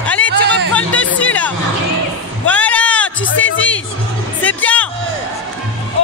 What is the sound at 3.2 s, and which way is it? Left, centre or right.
Music, left.